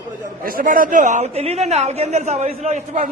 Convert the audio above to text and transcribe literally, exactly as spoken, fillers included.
ఇష్టపడొద్దు. వాళ్ళకి తెలియదండి, వాళ్ళకేం తెలుసు ఆ వయసులో ఇష్టపడ.